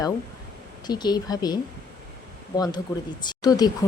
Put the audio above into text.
ঠিক এইভাবে বন্ধ করে দিচ্ছি। তো দেখুন।